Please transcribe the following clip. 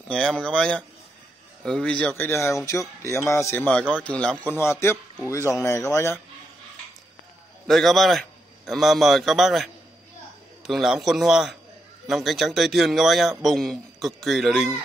Nhà em các bác nhé. Ở video cách đây 2 hôm trước thì em sẽ mời các bác thưởng lãm khuôn hoa tiếp của cái dòng này các bác nhé. Đây các bác này, em mời các bác này thưởng lãm khuôn hoa năm cánh trắng Tây Thiên các bác nhá, bùng cực kỳ là đỉnh.